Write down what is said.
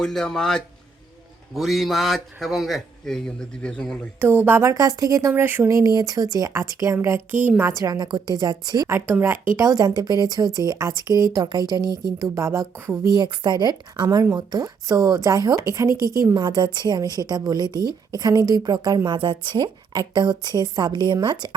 Moilla mach, guri mach hebonge ei honde dibe sumoloi. তো বাবার কাছ থেকে তোমরা শুনে নিয়েছো যে আজকে আমরা কি মাছ রান্না করতে যাচ্ছি, আর তোমরা এটাও জানতে পেরেছো যে আজকের এই তরকারিটা নিয়ে কিন্তু বাবা খুবই এক্সাইটেড আমার মতো। সো যাই হোক, এখানে কি কি মাছ আছে আমি সেটা বলে দিই। এখানে দুই প্রকার মাছ আছে, একটা হচ্ছে সাবলিয়ে মাছ।